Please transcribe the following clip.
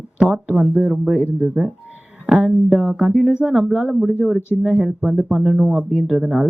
Thought வந்து ரொம்ப இருந்தது. அண்ட் கண்டினியூஸாக நம்மளால முடிஞ்ச ஒரு சின்ன ஹெல்ப் வந்து பண்ணணும் அப்படின்றதுனால.